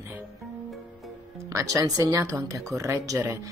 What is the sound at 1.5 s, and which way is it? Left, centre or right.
Speech, right.